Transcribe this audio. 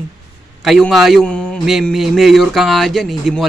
Kayo nga yung mayor ka nga dyan, eh, hindi mo